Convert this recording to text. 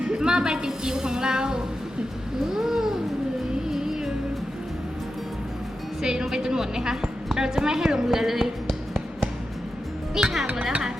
หม้อใบจิ๋วๆของเรา ใส่ลงไปจนหมดนะคะ เราจะไม่ให้ลงเรือเลย นี่ค่ะหมดแล้วค่ะ